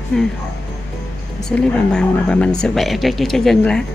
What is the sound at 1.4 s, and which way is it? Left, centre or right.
Speech, centre.